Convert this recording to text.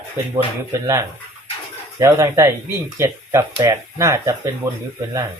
เป็นบนหรือเป็นล่าง แถวทางใต้วิ่ง 7 กับ 8 น่าจะเป็นบนหรือเป็นล่าง